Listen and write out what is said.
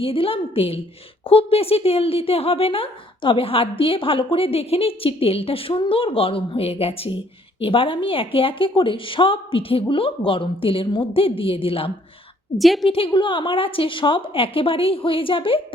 দিয়ে দিলাম তেল। খুব বেশি তেল দিতে হবে না, তবে হাত দিয়ে ভালো করে দেখে নিচ্ছি তেলটা সুন্দর গরম হয়ে গেছে। এবার আমি একে একে করে সব পিঠেগুলো গরম তেলের মধ্যে দিয়ে দিলাম। যে পিঠেগুলো আমার আছে সব একেবারেই হয়ে যাবে।